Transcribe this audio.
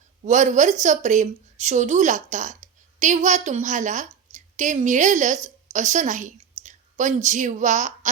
वरवरचं प्रेम शोधू लागतात तेव्हा तुम्हाला ते मिळेलच असं नाही. पण जेव्हा.